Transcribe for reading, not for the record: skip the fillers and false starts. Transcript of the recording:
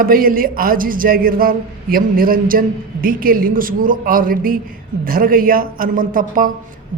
ಸಭೆಯಲ್ಲಿ Aziz Jagirdar, M Niranjan, DK Lingasugur, R Reddy, Dharagaiah Hanumanthappa.